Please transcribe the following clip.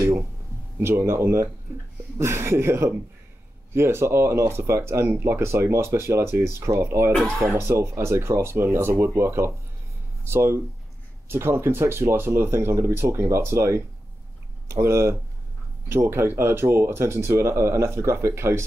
You're enjoying that one there. Yeah, so art and artefact, and like I say, my speciality is craft. I identify myself as a craftsman, as a woodworker. So to kind of contextualise some of the things I'm going to be talking about today, I'm going to draw attention to an ethnographic case.